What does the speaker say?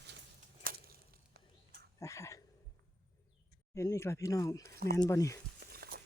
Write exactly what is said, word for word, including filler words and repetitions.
นะคะ เห็นอีกแล้วพี่น้องแมนบ่นี่